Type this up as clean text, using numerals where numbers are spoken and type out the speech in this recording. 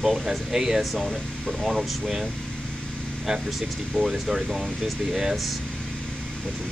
Bolt has AS on it for Arnold Schwinn. After 64, they started going just the S, which was